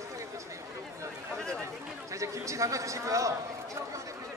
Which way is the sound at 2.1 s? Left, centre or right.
Right.